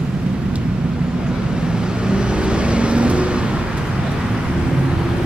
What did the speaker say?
(no speech)